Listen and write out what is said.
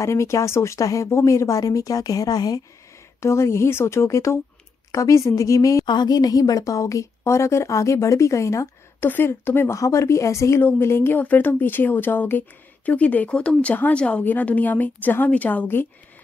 बारे में क्या सोचता है, वो मेरे बारे में क्या कह रहा है। तो अगर यही सोचोगे तो कभी ज़िंदगी में आगे नहीं बढ़ पाओगे, और अगर आगे बढ़ भी गए ना तो फिर तुम्हें वहाँ पर भी ऐसे ही लोग मिलेंगे और फिर तुम पीछे हो जाओगे। क्योंकि देखो, तुम जहाँ जाओगे ना दुनिया में, जहाँ भी जाओगे।